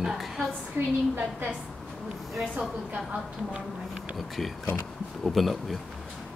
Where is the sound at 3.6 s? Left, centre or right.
Right.